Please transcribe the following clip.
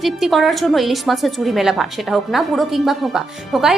তৃপ্তি করার জন্য ইলিশ মাছের চুরি মেলা ভার, সেটা হোক না বুড়ো কিংবা খোকা। খোকা।